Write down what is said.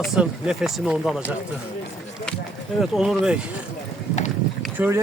Asıl nefesini onda alacaktı. Evet Onur Bey. Köylü.